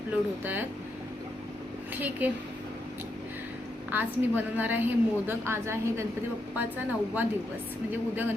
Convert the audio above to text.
Upload होत आहेत. ठीक आहे. आज मी बनवणार आहे मोदक. आज आहे गणपती बाप्पाचा 9वा दिवस, म्हणजे उद्या.